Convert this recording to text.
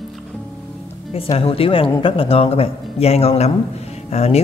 Cái sợi hủ tiếu ăn cũng rất là ngon các bạn, dai ngon lắm. Nếu